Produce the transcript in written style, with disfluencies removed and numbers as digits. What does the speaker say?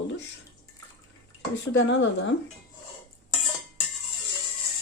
Olur. Şöyle sudan alalım.